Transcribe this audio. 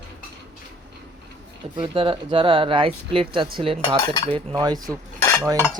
এরপরে যারা rice plate চাচ্ছিলেন, ভাতের প্লেট 9 ইঞ্চি।